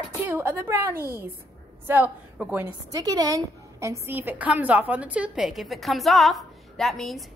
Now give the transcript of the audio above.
Two of the brownies. So we're going to stick it in and see if it comes off on the toothpick. If it comes off, that means